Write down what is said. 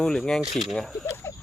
หรือแง่งขิงอะ